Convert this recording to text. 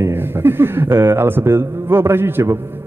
Nie. Tak. Ale sobie wyobrazicie, bo